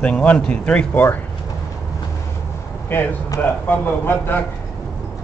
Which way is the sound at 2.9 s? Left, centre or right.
Left.